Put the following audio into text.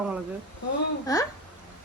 உங்களுக்கு? ஆ?